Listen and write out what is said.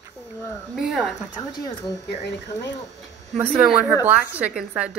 Whoa. Man. I told you I was going to get ready to come out. Must have been one of her black chickens that